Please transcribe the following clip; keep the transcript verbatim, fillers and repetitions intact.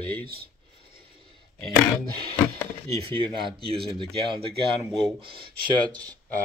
Base. And if you're not using the gun, the gun will shut. Uh,